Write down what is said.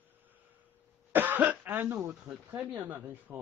Un autre, très bien Marie-France.